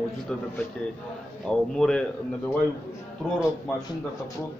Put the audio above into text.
موجوده دلته کې، او مور یې نه به وایو ترور او ماشوم درته پروت.